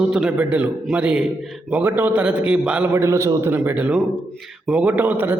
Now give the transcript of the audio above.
చదువుతున్న బిడ్డలు, మరి 1వ తరగతికి బాలబడిలో చదువుతున్న బిడ్డలు 1వ తరగతి.